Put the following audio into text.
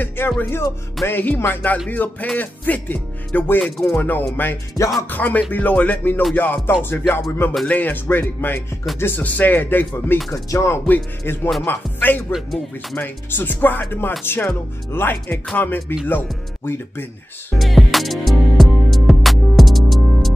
Era here, man, he might not live past 50 the way it going on, man. Y'all comment below and let me know y'all thoughts if y'all remember Lance Reddick, man, because this is a sad day for me, because John Wick is one of my favorite movies, man. Subscribe to my channel, like and comment below. We the business.